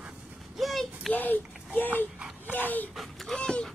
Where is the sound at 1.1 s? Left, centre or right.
Left.